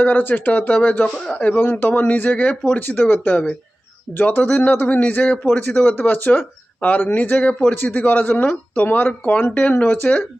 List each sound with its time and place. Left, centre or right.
0.0 s speech: left
1.5 s speech: left